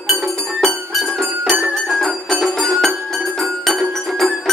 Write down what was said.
(no speech)